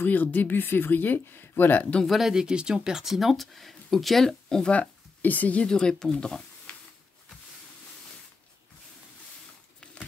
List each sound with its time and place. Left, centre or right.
0.0 s speech: left
2.0 s speech: centre
4.7 s speech: left; by 6.4 s centre